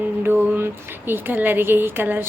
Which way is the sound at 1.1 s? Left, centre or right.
Right.